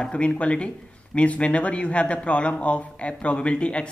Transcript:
Markov inequality means whenever you have the problem of a probability x.